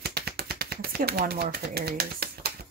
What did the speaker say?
Let's get one more for Aries.